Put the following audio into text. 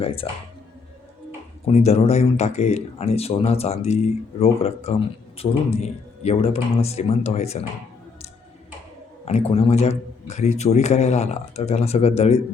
जगायचं आहे. कोणी दरोडा येऊन टाकेल आणि सोना चांदी रोख रक्कम चोरून नेईल एवढं पण मला श्रीमंत व्हायचं नाही. आणि कोणा माझ्या घरी चोरी करायला आला तर त्याला सगळं.